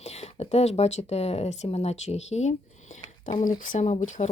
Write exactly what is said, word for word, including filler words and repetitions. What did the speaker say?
Теж, бачите, сімена Чехії. Там у них все, мабуть, хороше.